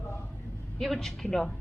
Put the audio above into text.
1,5 kilo.